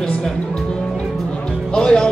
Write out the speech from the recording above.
Hava.